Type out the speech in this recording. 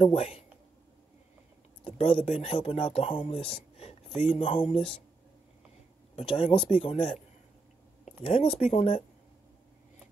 The way, the brother been helping out the homeless, feeding the homeless. But y'all ain't gonna speak on that. You ain't gonna speak on that.